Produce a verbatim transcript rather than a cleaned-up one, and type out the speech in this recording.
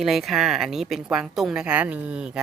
เลยค่ะ อันนี้เป็นกวางตุ้งนะคะ นี่ค่ะ